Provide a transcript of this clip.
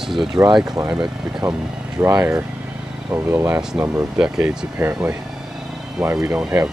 This is a dry climate, become drier over the last number of decades apparently. Why we don't have